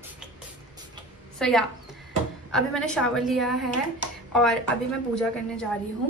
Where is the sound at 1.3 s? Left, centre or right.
Centre.